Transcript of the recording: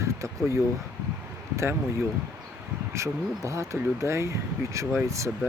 Такою темою, чому багато людей відчувають себе.